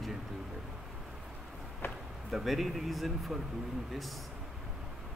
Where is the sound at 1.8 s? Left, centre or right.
Left.